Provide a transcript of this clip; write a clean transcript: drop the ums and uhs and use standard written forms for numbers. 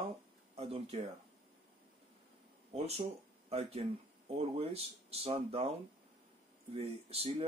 I don't care. Also, I can always sand down the sealer.